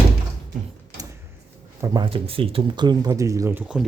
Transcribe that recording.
ประมาณถึง4 ทุ่มครึ่งพอดีเลยทุกคน